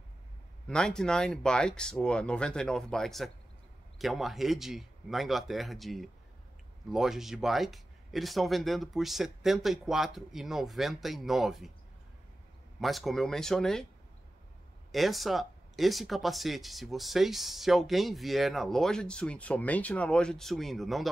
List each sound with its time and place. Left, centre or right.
0.7 s speech: centre
12.8 s speech: centre
14.9 s speech: centre